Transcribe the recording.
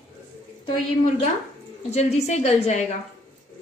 तो ये मुर्गा जल्दी से गल जाएगा।